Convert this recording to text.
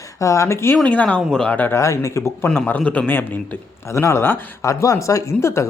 அன்றைக்கி ஈவினிங் தான் நான் வரும், அடடா இன்றைக்கி புக் பண்ண மறந்துட்டோமே அப்படின்ட்டு. அதனால தான் அட்வான்ஸாக இந்த தகவல்.